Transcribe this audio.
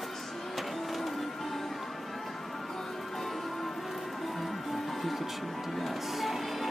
Pikachu DS.